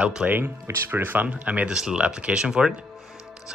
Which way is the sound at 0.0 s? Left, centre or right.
Centre.